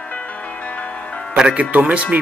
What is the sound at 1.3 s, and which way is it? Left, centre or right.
Speech, centre.